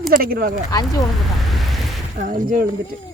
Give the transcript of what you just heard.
சடைக்கிடுவாங்க. 5 விழுந்துட்டான். 5 விழுந்துட்டு.